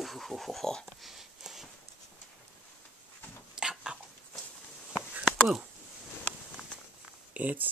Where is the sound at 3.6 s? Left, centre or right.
Centre.